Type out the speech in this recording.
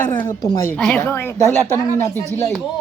Para pumayag sila. Ayoko, ayoko. Dahil tatanungin natin sila eh.